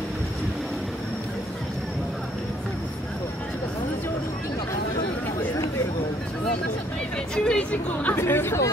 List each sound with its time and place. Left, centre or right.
7.3 s chatter: centre
8.2 s speech: left